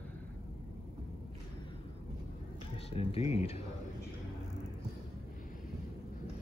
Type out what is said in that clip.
Yes, indeed.